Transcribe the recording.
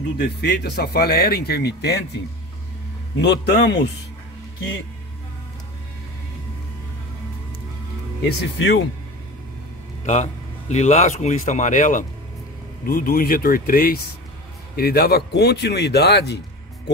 Do defeito, essa falha era intermitente. Notamos que esse fio, tá, lilás com lista amarela do injetor 3, ele dava continuidade.